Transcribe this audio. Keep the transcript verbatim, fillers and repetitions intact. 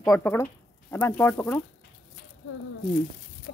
Pot पकड़ो Aban, pot पकड़ो। हम्म।